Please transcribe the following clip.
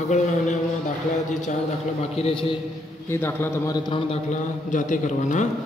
આગળના દાખલા જે ચાર દાખલા બાકી રહે છે એ દાખલા તમારે ત્રણ દાખલા જાતે કરવાના.